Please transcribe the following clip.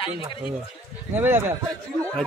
নেমে যাবে।